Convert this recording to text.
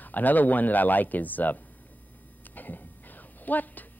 Another one that I like is, what